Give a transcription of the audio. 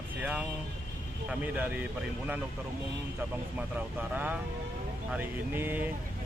Siang, kami dari Perhimpunan Dokter Umum Cabang Sumatera Utara hari ini